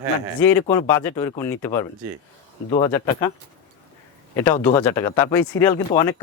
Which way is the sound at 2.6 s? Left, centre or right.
Centre.